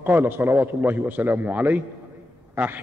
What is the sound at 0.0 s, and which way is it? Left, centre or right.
A man's voice, right.